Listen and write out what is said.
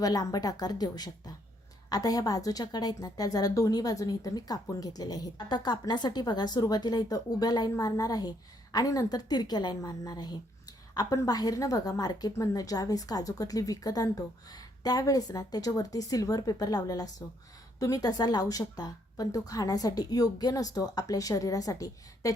किंवा लांबट आकार देऊ शकता. आता ह्या बाजूच्या कडा आहेत ना, त्या जरा दोन्ही बाजूने इथं मी कापून घेतलेल्या आहेत. आता कापण्यासाठी बघा, सुरुवातीला इथं उभ्या लाईन मारणार आहे आणि नंतर तिरक्या लाईन मारणार आहे. आपण बाहेरनं बघा मार्केटमधनं ज्यावेळेस काजू कतली विकत आणतो त्यावेळेस ना त्याच्यावरती सिल्वर पेपर लावलेला असतो. तुम्ही तसा लावू शकता, पण तो खाण्यासाठी योग्य नसतो आपल्या शरीरासाठी.